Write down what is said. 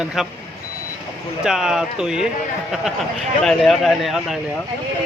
ครับ จ่าตุ๋ย ได้แล้วได้แล้วได้แล้ว